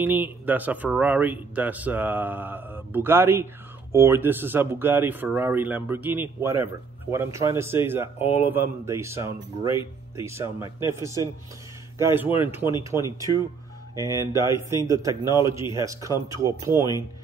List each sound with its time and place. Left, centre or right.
0.0 s speech: centre
16.7 s speech: centre